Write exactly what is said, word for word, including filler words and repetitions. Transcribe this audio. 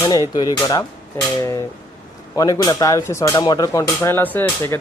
এখানে তৈরি করা। অনেকগুলো, প্রায় হচ্ছে ছয়টা motor control panel আছে। সেক্ষেত্রে।